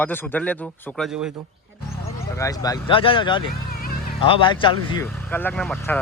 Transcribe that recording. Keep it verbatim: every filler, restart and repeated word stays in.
હા, તો સુધર લે તું, છોકરા જેવો છે તું. ગાઈસ, બાઈક જા જા જા જા દે. હવે બાઈક ચાલુ થયું. કલાકના મચ્છર.